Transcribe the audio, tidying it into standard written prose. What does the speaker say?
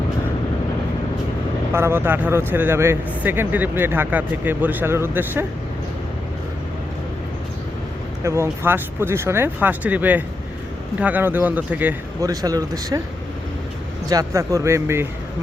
পারাবত 18 ছেড়ে যাবে second trip নিয়ে ঢাকা থেকে বরিশালের উদ্দেশ্যে এবং ফার্স্ট পজিশনে ফার্স্ট ট্রিপে ঢাকা নদীবন্দর থেকে বরিশালের উদ্দেশ্যে যাত্রা করবে এমবি।